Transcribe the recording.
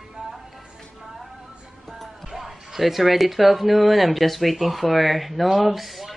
So it's already 12 noon. I'm just waiting for Novs.